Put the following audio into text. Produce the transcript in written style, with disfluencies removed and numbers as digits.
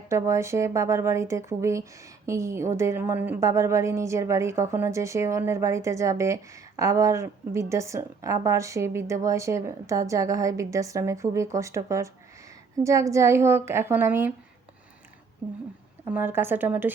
একটা বয়সে বাবার বাড়িতে খুবই ওদের মন, বাবার বাড়ি নিজের বাড়ি, কখনো যে সে অন্যের বাড়িতে যাবে, আবার বৃদ্ধাশ্রম, আবার সে বৃদ্ধ বয়সে তার জায়গা হয় বৃদ্ধাশ্রমে, খুবই কষ্টকর। যাক, যাই হোক, এখন আমি আমার কাঁচা টমেটো।